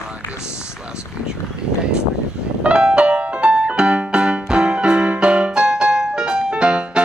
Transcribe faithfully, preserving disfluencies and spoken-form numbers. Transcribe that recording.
I guess last feature.